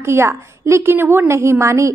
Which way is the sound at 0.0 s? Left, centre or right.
Right.